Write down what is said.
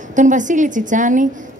Τον Βασίλη Τσιτσάνη,